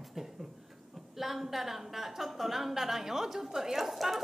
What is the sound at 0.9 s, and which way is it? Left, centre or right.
A woman's voice, centre.